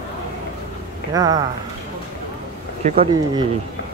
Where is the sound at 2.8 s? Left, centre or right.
Centre.